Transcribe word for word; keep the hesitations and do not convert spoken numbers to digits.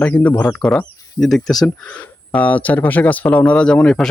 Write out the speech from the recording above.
কিন্তু ভরাট করা। যে দেখতেছেন আহ, চারপাশে গাছপালা, ওনারা যেমন এই পাশে।